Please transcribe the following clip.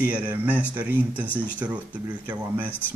Ser det mest intensivt rött, det brukar vara mest.